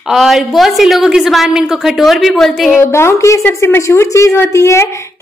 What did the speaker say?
और बहुत से लोगों की ज़ुबान में इनको खटोर भी बोलते हैं। गाँव की ये सबसे मशहूर चीज़ होती है।